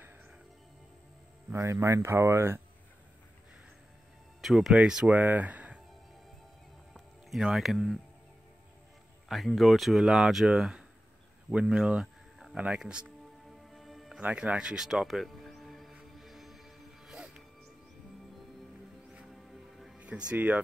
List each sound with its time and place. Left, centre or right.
1.5 s speech: right
4.4 s speech: centre
5.1 s speech: right
6.9 s music: centre
9.3 s speech: centre
11.5 s a sound: centre
12.5 s speech: centre
13.5 s music: centre
14.2 s speech: centre
15.9 s music: centre
19.2 s music: centre
20.0 s speech: centre